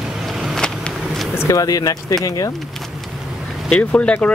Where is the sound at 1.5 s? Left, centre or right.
Left.